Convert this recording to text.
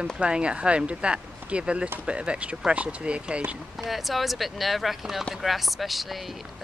Playing at home, did that give a little bit of extra pressure to the occasion? Yeah, it's always a bit nerve-wracking over the grass, especially.